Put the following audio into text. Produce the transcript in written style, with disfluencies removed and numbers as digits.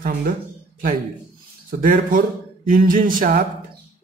From the flywheel. So therefore engine shaft.